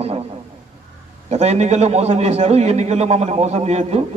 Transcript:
గత ఎన్నికల్లో మోసం చేశారు, ఈ ఎన్నికల్లో మమ్మల్ని మోసం చేయొద్దు.